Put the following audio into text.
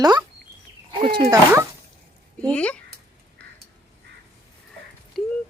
కూర్చుంటావా? టింగ్.